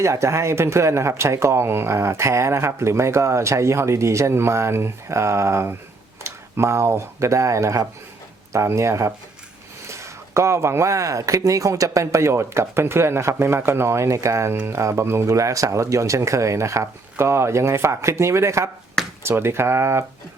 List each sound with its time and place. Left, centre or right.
0.0 s speech: right
19.0 s a sound: centre
19.4 s speech: right